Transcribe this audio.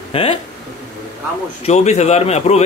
हैं? 24,000 में अप्रूव।